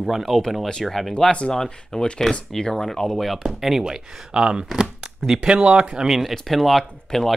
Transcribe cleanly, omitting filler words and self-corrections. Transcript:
Run open unless you're having glasses on, in which case you can run it all the way up anyway. The Pinlock, I mean, it's Pinlock. Pinlock